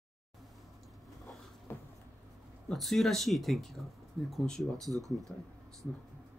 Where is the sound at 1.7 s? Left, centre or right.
Left.